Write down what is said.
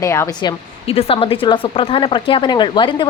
ആവശ്യം. ഇത് സംബന്ധിച്ചുള്ള സുപ്രധാന പ്രഖ്യാപനങ്ങൾ വരും.